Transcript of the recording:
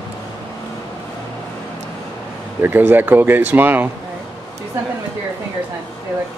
There goes that Colgate smile. All right. Do something with your fingers, hun. They look.